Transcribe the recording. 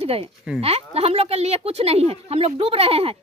गए हैं, तो हम लोग के लिए कुछ नहीं है, हम लोग डूब रहे हैं।